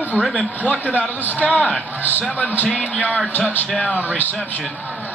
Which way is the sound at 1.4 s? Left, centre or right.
Left.